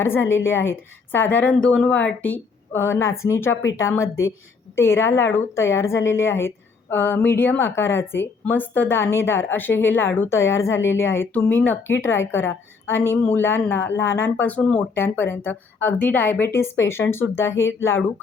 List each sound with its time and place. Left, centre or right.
0.0 s a woman's voice: centre